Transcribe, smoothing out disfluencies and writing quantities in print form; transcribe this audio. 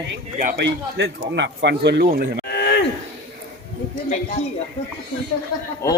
อย่าไปเล่นของหนักฟันเฟินร่วงเลยเห็นไหม โอ้